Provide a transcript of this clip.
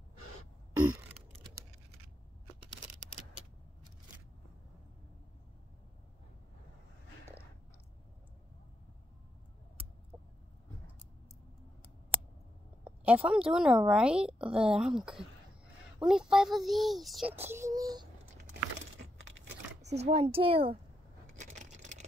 If I'm doing it right, then I'm good. Only 5 of these. You're kidding me? This is 1, 2.